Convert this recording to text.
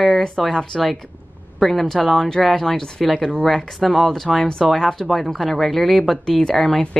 So I have to like bring them to a laundrette, and I just feel like it wrecks them all the time, so I have to buy them kind of regularly. But these are my